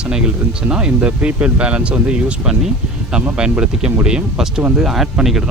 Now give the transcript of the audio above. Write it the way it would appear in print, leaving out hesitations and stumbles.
பிரச்சனைகள் இருந்துச்சுன்னா இந்த ப்ரீபெய்ட் பேலன்ஸை வந்து யூஸ் பண்ணி நம்ம பயன்படுத்திக்க முடியும். ஃபஸ்ட்டு வந்து ஆட் பண்ணிக்கிடணும்.